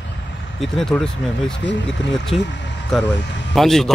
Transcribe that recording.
इतने थोड़े समय में इसकी इतनी अच्छी कार्रवाई की। हाँ जी।